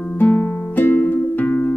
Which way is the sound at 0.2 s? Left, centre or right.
Left.